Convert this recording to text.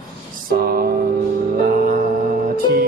ซอลลาที